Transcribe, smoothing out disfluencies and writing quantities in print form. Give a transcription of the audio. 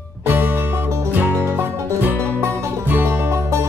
(no speech)